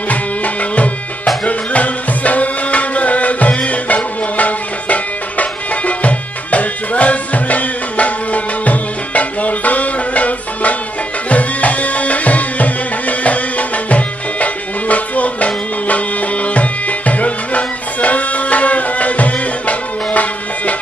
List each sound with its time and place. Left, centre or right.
0.1 s music: left